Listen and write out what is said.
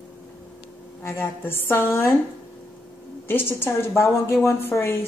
I got the Sun dish detergent, buy one, get one free.